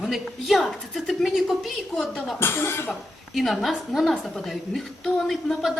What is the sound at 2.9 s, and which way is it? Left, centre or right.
A woman's voice, centre.